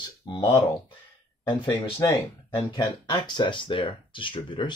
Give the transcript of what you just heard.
model and famous name, and can access their distributors.